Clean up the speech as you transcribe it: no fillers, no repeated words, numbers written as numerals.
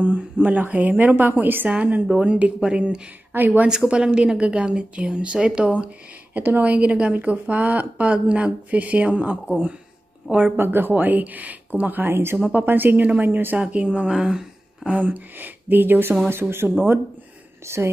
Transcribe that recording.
Malaki. Meron pa akong isa nandoon, hindi ko pa rin, ay, once ko pa lang din nagagamit yun. So, ito na yung ginagamit ko pag nag-film ako or pag ako ay kumakain. So, mapapansin nyo naman yun sa aking mga video sa mga susunod. So,